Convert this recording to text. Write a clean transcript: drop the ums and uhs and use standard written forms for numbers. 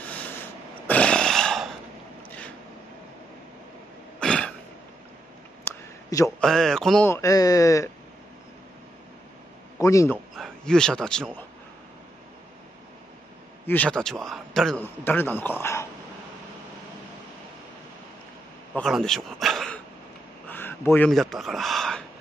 以上、この、5人の勇者たちは誰なのかわからんでしょう。棒読みだったから。